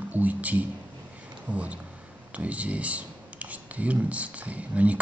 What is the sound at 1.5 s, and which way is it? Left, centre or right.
Speech, right.